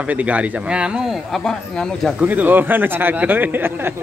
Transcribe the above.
Sampai 3 hari sama. Nganu apa? Nganu jagung itu loh. Oh, nganu jagung.